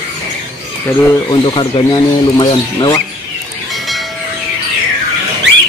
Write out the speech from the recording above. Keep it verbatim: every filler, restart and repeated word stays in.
Jadi untuk harganya ini lumayan mewah.